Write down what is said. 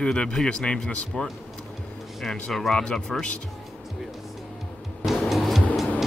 Two of the biggest names in the sport. And so Rob's up first.